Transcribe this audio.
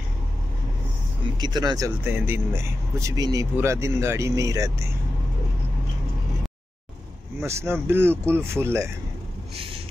हम कितना चलते हैं दिन में, कुछ भी नहीं, पूरा दिन गाड़ी में ही रहते हैं। मसना बिल्कुल फुल है।